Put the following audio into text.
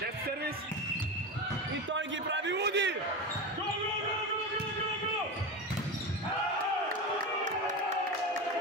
Сервис. И той ги прави луди! Го, го, го, го, го, го, го!